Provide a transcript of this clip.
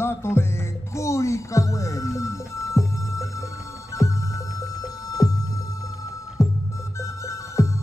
De Curicaueri.